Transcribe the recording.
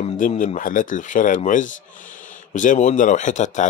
من ضمن المحلات اللي في شارع المعز، وزي ما قلنا لوحتها.